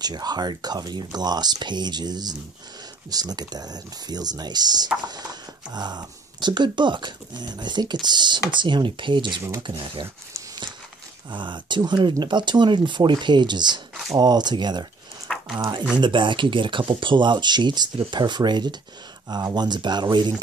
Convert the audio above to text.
Your hardcover, your gloss pages, and just look at that. It feels nice. It's a good book, and I think it's, let's see how many pages we're looking at here. About 240 pages all together. And in the back, you get a couple pull-out sheets that are perforated. One's a battle rating.